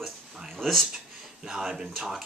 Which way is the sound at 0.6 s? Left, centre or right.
Centre.